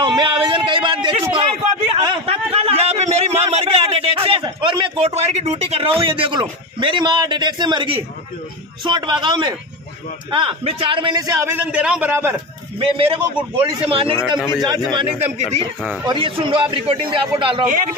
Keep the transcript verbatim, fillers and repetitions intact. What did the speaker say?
मैं आवेदन कई बार दे चुका हूँ। यहाँ पे मेरी माँ मर गई हार्ट अटैक से और मैं कोटवार की ड्यूटी कर रहा हूँ। ये देख लो, मेरी माँ हार्ट अटैक से मर गई सोटवा गाँव में। हाँ, मैं चार महीने से आवेदन दे रहा हूँ बराबर। मैं मेरे को गोली से मारने की धमकी, जान से मारने की धमकी थी। और ये सुन लो आप, रिकॉर्डिंग भी आपको डाल रहा हूँ।